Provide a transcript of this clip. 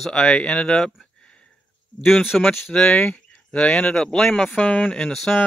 I ended up doing so much today that I ended up laying my phone in the sun.